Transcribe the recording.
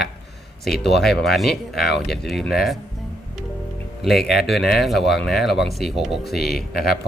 4 ตัวให้ประมาณนี้อ้าวอย่าลืมนะ เลขแอดด้วยนะ ระวังนะ ระวัง 4664 นะครับ